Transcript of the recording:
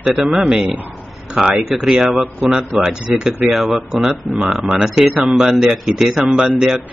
ඇත්තටම මේ කායික ක්‍රියාවක් වුණත් වාචසික ක්‍රියාවක් වුණත් මනසේ සම්බන්ධයක් හිතේ සම්බන්ධයක්.